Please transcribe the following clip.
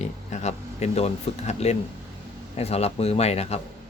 นะครับ เป็นโดรนฝึกหัดเล่น ให้สำหรับมือใหม่นะครับ